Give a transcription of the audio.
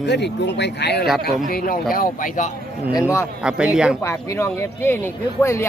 คือที่จูงไปขาย ครับผม พี่น้องจะเอาไปเถอะเห็นบ่ เอาไปเลี้ยง นี่คือฝากพี่น้อง FC นี่คือควายเลี้ยง